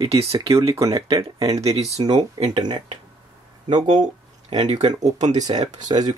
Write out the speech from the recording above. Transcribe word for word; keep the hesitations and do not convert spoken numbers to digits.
It is securely connected and there is no internet. Now go and you can open this app. So as you